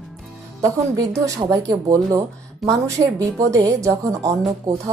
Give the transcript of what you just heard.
তখন বৃদ্ধ সবাইকে বলল, মানুষের বিপদে যখন অন্য কোথাও